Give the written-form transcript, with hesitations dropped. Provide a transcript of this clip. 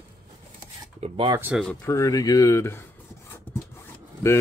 The box has a pretty good bend.